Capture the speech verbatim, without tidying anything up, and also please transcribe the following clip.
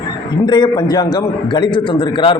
இன்றைய பஞ்சாங்கம் கணித்து தந்திருக்கிறார்.